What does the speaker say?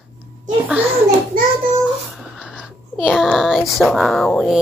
There's noodles. Yeah, it's so owie.